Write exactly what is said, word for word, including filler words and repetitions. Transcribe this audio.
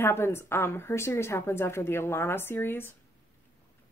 Happens, um, her series happens after the Alana series.